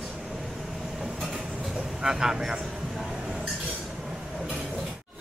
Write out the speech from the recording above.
น่าทานไหมครับ